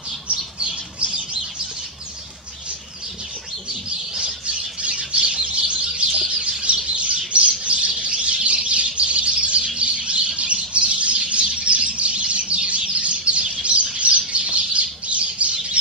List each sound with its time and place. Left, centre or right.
0.6 s bird: right
4.2 s squawk: right
5.1 s bird: right
5.4 s bird: right